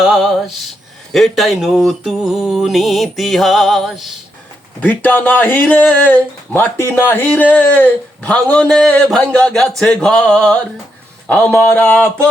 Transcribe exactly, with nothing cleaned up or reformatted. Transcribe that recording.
এটাই নতুন ইতিহাস। ভিটা নাহি রে, মাটি নাহি রে, ভাঙনে ভাঙ্গা গেছে ঘর। আমার।